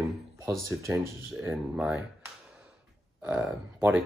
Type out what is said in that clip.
Positive changes in my body.